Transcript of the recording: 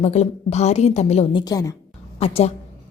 മകളും ഭാര്യയും തമ്മിൽ ഒന്നിക്കാനാ. അച്ഛാ.